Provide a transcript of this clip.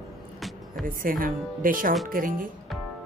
और इसे हम डिश आउट करेंगे।